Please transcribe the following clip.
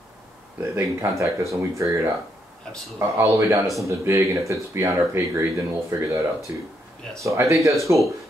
They can contact us and we can figure it out. Absolutely. All the way down to something big, and if it's beyond our pay grade, then we'll figure that out too. Yes. So I think that's cool.